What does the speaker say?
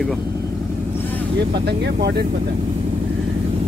ये पतंग है, मॉडर्न पतंग।